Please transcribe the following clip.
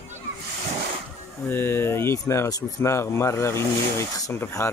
Aytma, suytma, marra yinni itexsen rebḥar.